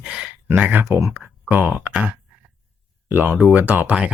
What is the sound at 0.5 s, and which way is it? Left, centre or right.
Speech, right.